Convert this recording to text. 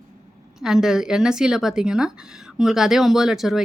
And என்எஸ்இயில் பார்த்தீங்கன்னா உங்களுக்கு அதே 9 லட்ச ரூபாய்க்கு.